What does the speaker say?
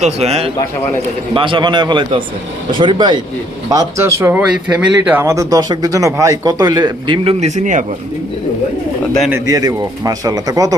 হ্যাঁ, বাসা বানাইতেছে। বাসা বানায় ফেলাইতেছে। তো শরীফ ভাই, বাচ্চা সহ এই ফ্যামিলিটা আমাদের দর্শকদের জন্য ভাই কত হইলে ডিম ডুম দিছি নি আবার? দেন, দিয়ে দেবো মাশাআল্লাহ। তো কত?